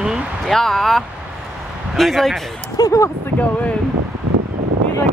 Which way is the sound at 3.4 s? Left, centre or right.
Centre.